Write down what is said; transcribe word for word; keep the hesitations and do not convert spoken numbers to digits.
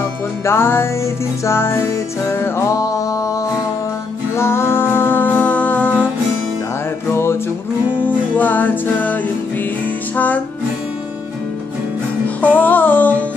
กวันใดที่ใจเธออ่อนล้า ได้โปรดจงรู้ว่าเธอยังมีฉัน โอ้